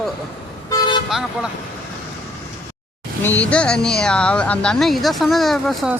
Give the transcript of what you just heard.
வாங்க போகலாம். நீ அந்த அண்ணன் இதை சொன்னதை.